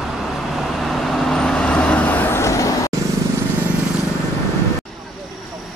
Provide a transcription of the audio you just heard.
(no speech)